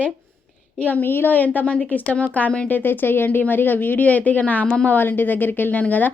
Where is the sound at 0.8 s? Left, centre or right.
Left.